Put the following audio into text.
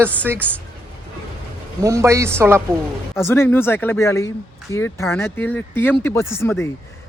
6 Mumbai Solapur. अजून एक news ऐकायला मिळाली की ठाण्यातील TMT बसेसमध्ये.